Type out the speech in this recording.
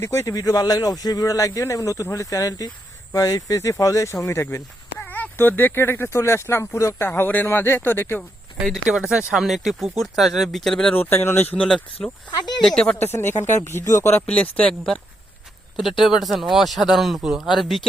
Request, video ভালো লাগলে অবশ্যই ভিডিওটা লাইক দিবেন এবং নতুন হলে চ্যানেলটি বা এই পেজটি ফলো দিয়ে সঙ্গে থাকবেন। তো দেখতে দেখতে চলে আসলাম পুরো একটা হাওরের মাঝে। তো দেখতে পাচ্ছেন সামনে একটি পুকুর, তাছাড়া বিকেলবেলা রোডটা কিন্তু অনেক সুন্দর লাগতেছিল। দেখতে পাচ্ছেন এখানকার ভিডিও করা প্লেসটা একবার, তো দেখতে পাচ্ছেন অসাধারণ পুরো। আর বিকেল।